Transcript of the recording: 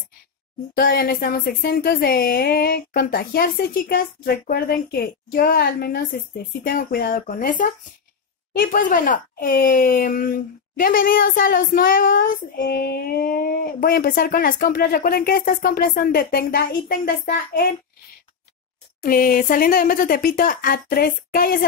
Todavía no estamos exentos de contagiarse, chicas. Recuerden que yo al menos sí tengo cuidado con eso. Y pues bueno, bienvenidos a los nuevos. Voy a empezar con las compras. Recuerden que estas compras son de Tenda y Tenda está en saliendo del Metro Tepito a 3 calles.